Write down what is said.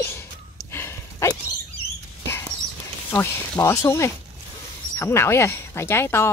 Thôi bỏ xuống đi, không nổi rồi, tại trái to.